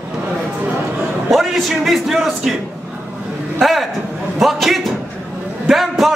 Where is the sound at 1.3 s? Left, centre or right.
Centre.